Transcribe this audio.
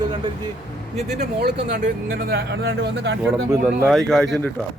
കണ്ടിട്ട് ഇനി ഇതിന്റെ മോൾക്ക് എന്താണ്ട് ഇങ്ങനെ വന്ന് കാണിച്ചു. കുളമ്പ് നന്നായി കായ്ച്ചിട്ടുണ്ട് കേട്ടോ.